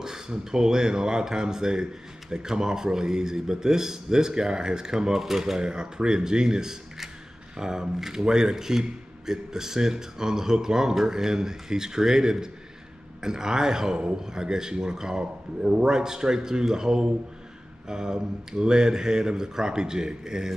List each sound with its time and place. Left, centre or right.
0.0 s speech: centre
5.6 s speech: right